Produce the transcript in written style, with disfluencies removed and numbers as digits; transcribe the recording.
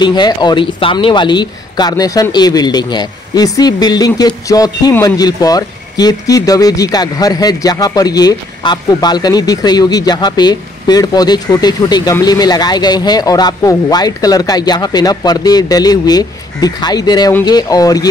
है और सामने वाली कार्नेशन ए बिल्डिंग है। इसी बिल्डिंग के चौथी मंजिल पर केतकी दवे जी का घर है, जहां पर ये आपको बालकनी दिख रही होगी, जहां पे पेड़ पौधे छोटे छोटे गमले में लगाए गए हैं और आपको व्हाइट कलर का यहाँ पे ना पर्दे डले हुए दिखाई दे रहे होंगे। और ये